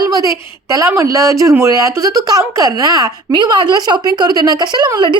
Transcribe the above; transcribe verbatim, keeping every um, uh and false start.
मध्ये. त्याला म्हणलं, झुरमुळ्या, तुझं तू काम कर ना, मी माझं शॉपिंग करते ना, कशाला म्हणलं.